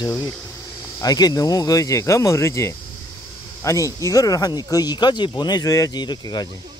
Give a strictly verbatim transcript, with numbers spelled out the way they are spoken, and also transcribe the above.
저 위에. 아, 이게 너무 그지. 그러면 그러지. 아니, 이거를 한, 그, 이까지 보내줘야지, 이렇게 가지.